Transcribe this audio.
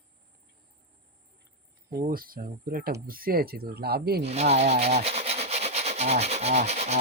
ও sir, উপরে একটা বসে আছে তো, লাভই নি না। আয় আয় আয় আয় আয়।